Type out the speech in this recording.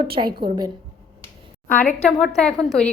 Try করবেন। আরেকটা ভর্তা এখন তৈরি।